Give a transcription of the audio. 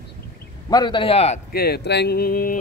Mari kita lihat. Oke, treng.